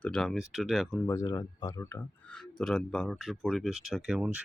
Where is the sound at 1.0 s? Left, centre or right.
Centre.